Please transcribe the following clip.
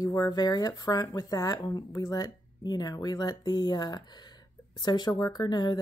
We were very upfront with that when we let the social worker know.